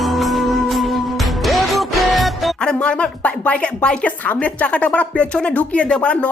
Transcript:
আরে মার মার, বাইকের সামনের চাকাটা বাড়া পেছনে ঢুকিয়ে দে বাড়া।